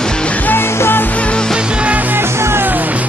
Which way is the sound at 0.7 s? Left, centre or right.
Left.